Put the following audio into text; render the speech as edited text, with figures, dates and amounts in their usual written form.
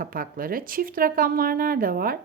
Kapakları. Çift rakamlar nerede var?